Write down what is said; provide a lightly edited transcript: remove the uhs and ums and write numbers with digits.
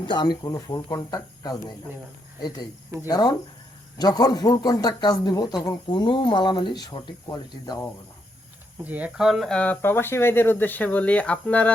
কিন্তু আমি কোনো ফুল কন্ট্যাক্ট কাজ নেই না, এটাই। কারণ যখন ফুল কন্ট্যাক্ট কাজ দিব তখন কোনো মালামালি সঠিক কোয়ালিটি দেওয়া হবে না। জি, এখন প্রবাসী ভাইদের উদ্দেশ্যে বলি, আপনারা।